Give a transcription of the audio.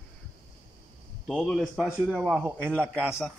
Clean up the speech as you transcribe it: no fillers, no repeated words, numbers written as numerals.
Todo el espacio de abajo es la casa.